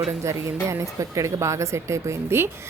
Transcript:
జరిగింది. అన్ఎక్స్పెక్టెడ్గా బాగా సెట్ అయిపోయింది.